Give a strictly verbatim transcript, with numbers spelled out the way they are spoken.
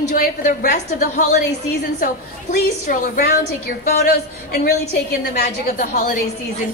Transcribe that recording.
Enjoy it for the rest of the holiday season. So please stroll around, take your photos, and really take in the magic of the holiday season.